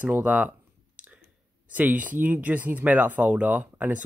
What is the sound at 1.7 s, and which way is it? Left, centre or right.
Speech, right.